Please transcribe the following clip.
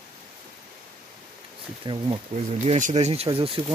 Se tem alguma coisa ali antes da gente fazer o segundo.